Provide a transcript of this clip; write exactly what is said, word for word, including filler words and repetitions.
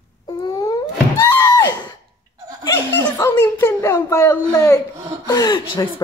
He's only pinned down by a leg. Should I spray?